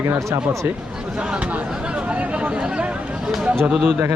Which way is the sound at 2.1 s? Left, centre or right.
Right.